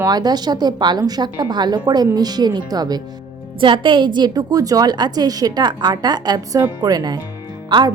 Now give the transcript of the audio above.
ময়দার সাথে পালং শাকটা ভালো করে মিশিয়ে নিতে হবে, যাতে যেটুকু জল আছে সেটা আটা অ্যাবজর্ব করে নেয়। আর